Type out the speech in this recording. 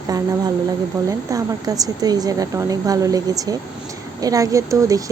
কার না ভালো লাগে বলেন? তা আমার কাছে তো এই জায়গাটা অনেক ভালো লেগেছে। এর আগে তো দেখি।